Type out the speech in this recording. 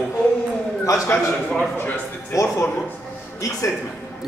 Kaç kaç? 4-4 mu? İlk set mi?